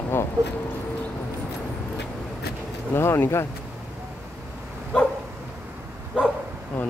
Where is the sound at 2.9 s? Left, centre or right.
Left.